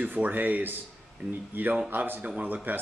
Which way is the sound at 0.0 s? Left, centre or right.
Right.